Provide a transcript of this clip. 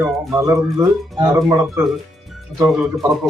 மலர்ந்து நறுமணத்தை மற்றவங்களுக்கு பரப்ப.